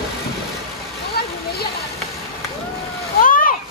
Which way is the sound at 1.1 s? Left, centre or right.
Left.